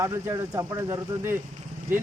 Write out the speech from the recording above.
దాడులు చేయడం, చంపడం జరుగుతుంది. దీని